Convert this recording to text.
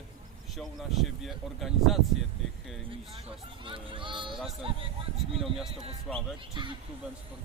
Wziął na siebie organizację tych mistrzostw razem z gminą Miasto Włocławek, czyli klubem sportowym.